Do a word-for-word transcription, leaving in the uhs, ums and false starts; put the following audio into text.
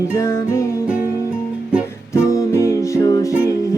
যামিনী, তুমি শশী।